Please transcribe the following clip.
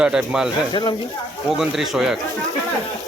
Type માલ છે. 2901.